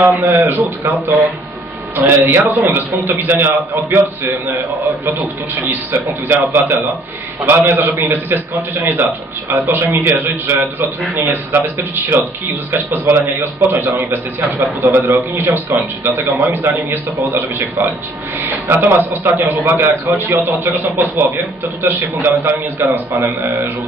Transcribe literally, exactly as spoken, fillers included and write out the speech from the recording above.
Żółtka, to ja rozumiem, że z punktu widzenia odbiorcy produktu, czyli z punktu widzenia obywatela, ważne jest, żeby inwestycję skończyć, a nie zacząć. Ale proszę mi wierzyć, że dużo trudniej jest zabezpieczyć środki i uzyskać pozwolenia i rozpocząć daną inwestycję, na przykład budowę drogi, niż ją skończyć. Dlatego moim zdaniem jest to powód, ażeby się chwalić. Natomiast ostatnia już uwaga, jak chodzi o to, od czego są posłowie, to tu też się fundamentalnie nie zgadzam z panem Żółtkiem.